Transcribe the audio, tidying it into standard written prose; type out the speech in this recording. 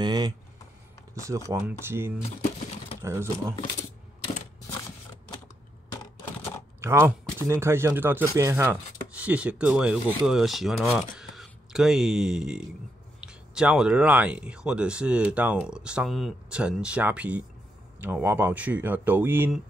这是黄金，还有什么？好，今天开箱就到这边哈，谢谢各位。如果各位有喜欢的话，可以加我的 LINE，或者是到商城虾皮啊、挖宝去啊、抖音。